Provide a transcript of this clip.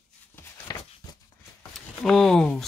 Oh,